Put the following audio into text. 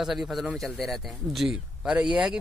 सभी फसलों में चलते रहते हैं जी। पर यह है कि।